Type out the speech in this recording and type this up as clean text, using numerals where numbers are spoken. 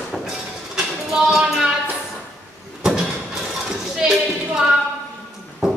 Lonac, šerpa.